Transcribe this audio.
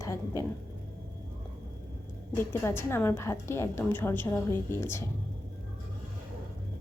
থাকবেন। দেখতে পাচ্ছেন আমার ভাতটি একদম ঝরঝরা হয়ে গিয়েছে।